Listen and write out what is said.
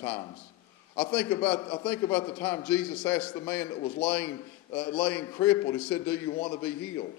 Times. I think about the time Jesus asked the man that was laying crippled. He said, "Do you want to be healed?"